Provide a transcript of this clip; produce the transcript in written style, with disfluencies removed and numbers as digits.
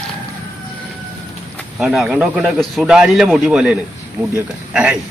കണ്ടോ കണ്ടോ കണ്ടോ, സുഡാനിലെ മുടി പോലെയാണ് മുടിയൊക്കെ. ഏയ്.